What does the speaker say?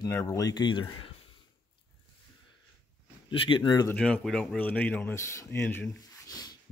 Never leak either. Just getting rid of the junk we don't really need on this engine.